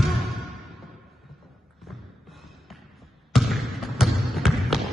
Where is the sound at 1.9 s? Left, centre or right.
Centre.